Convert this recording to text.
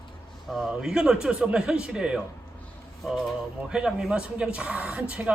이건 어쩔 수 없는 현실이에요. 뭐 회장님은 성경 전체가.